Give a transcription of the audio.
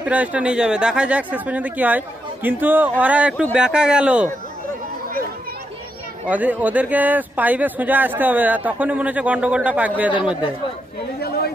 প্রাইজটা নিয়ে যাবে। দেখা যাক শেষ পর্যন্ত কি হয়। কিন্তু ওরা একটু বেঁকা গেল, ওদেরকে পাইপে সোজা আসতে হবে, আর তখনই মনে হচ্ছে গন্ডগোলটা পাকবে এদের মধ্যে।